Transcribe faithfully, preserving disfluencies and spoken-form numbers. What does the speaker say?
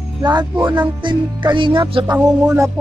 Lahat po ng Team Kalingap sa pangunguna po.